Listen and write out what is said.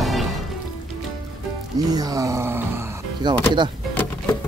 이야, 기가 막히다.